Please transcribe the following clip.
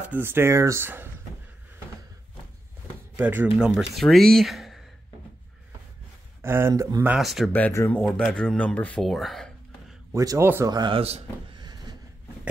Of the stairs, bedroom number 3, and master bedroom or bedroom number 4, which also has